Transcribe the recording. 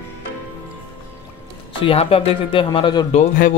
सो यहाँ पे आप देख सकते हैं हमारा जो डोव है वो।